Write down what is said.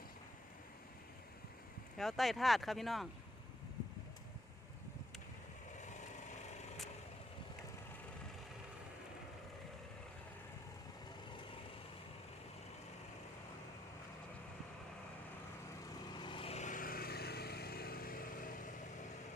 แถวใต้ธาตุค่ะพี่น้อง